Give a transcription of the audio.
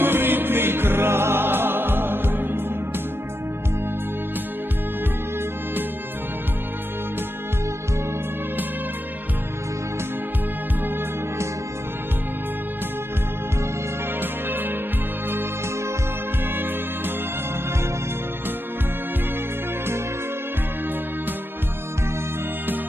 Рідний край.